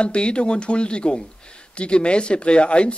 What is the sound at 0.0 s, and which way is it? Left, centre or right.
Speech, left.